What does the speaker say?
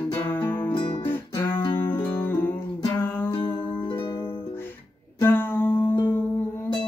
Down, down, down, down.